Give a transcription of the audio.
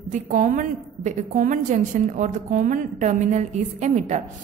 The common junction or the common terminal is emitter.